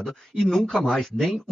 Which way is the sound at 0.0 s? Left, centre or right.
Centre.